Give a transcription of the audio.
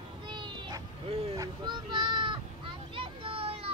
Oui. Oui, À bientôt.